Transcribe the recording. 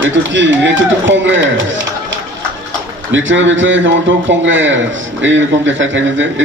এইটো কি? এইটোতো কংগ্ৰেছ। ভিতৰে ভিতৰে হিমন্ত কংগ্ৰেছ, এইরকম দেখাই থাকে যে।